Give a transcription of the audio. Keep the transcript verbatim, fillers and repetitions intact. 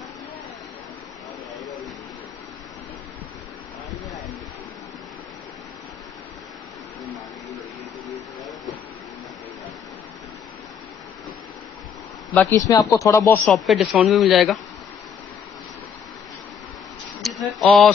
बाकी इसमें आपको थोड़ा बहुत शॉप पे डिस्काउंट भी मिल जाएगा। और।